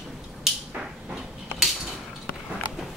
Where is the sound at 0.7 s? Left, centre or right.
Right.